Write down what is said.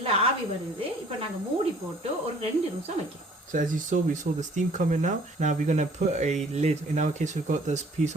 நல்லா ஆவி வருது. இப்போ நாங்கள் மூடி போட்டு ஒரு 2 நிமிஷம் வைக்கிறோம். So as you saw, we saw the steam coming out. Now we're going to put a lid. In our case, we've got this piece.